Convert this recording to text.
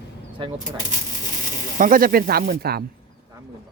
ใช้งบเท่าไหร่ มันก็จะเป็น33,000 30,000